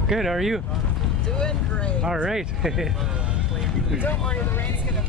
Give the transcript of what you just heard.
Good, how are you? Doing great. All right. Don't worry, the rain's gonna